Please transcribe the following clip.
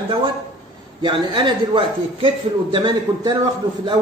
دوت. يعني أنا دلوقتي الكتف القداماني كنت أنا واخده في الأول.